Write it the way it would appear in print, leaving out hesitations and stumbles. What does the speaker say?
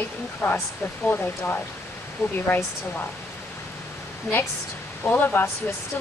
In Christ before they died will be raised to life. Next, all of us who are still